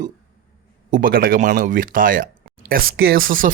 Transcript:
ഉപഘടകമാണ് Vikhaya. SKSSF.